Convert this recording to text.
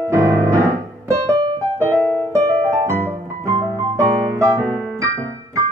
(no speech)